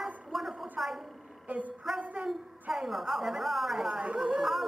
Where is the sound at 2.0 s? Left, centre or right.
Right.